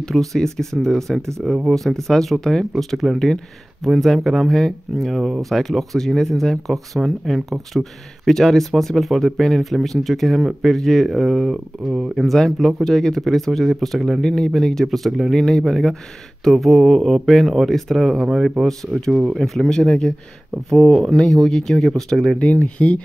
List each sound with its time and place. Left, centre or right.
0.0 s speech: centre
14.2 s speech: centre
20.7 s speech: centre
22.4 s speech: left